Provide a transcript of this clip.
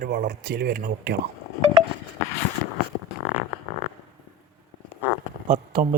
വളർച്ചയിൽ വരുന്ന കുട്ടികളാണ്. 19.